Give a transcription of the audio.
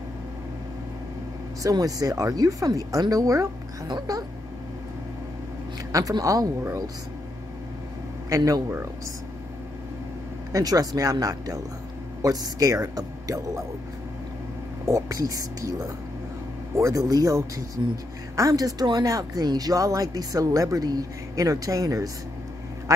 Someone said, are you from the underworld? I don't know. I'm from all worlds and no worlds. And trust me, I'm not Dolo or scared of Dolo or Peace Stealer or the Leo King. I'm just throwing out things. Y'all like these celebrity entertainers.